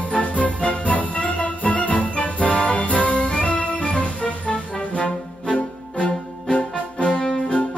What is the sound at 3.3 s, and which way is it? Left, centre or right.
Music, left.